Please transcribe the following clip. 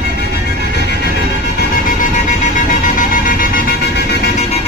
(no speech)